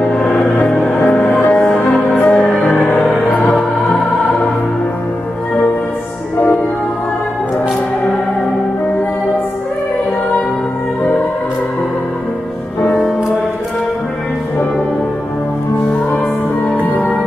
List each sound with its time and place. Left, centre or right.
0.0 s music: centre
16.8 s music: left